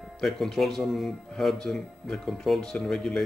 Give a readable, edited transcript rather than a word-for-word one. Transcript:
The controls on herbs and the controls and regulations.